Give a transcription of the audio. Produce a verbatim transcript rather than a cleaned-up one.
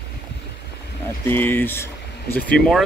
Got these. There's a few more.